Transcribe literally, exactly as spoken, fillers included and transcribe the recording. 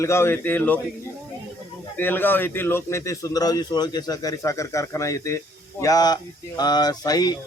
तेलगाव येथे लोक तेलगाव येथे लोकनेते सुंदररावजी सोळंके सहकारी साखर कारखाना येथे या अ, साई.